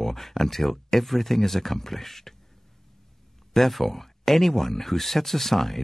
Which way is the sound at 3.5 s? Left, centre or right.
Centre.